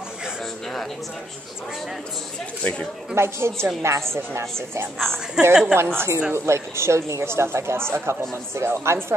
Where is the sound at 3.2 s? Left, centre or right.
Right.